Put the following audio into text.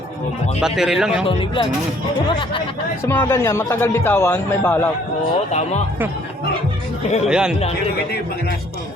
Battery lang yun. Tony Vlog. Sa mga ganyan, matagal bitawan, may balak. Oo, tama. Ayan.